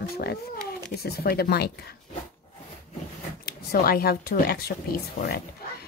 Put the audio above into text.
With. This is for the mic. So I have two extra pieces for it.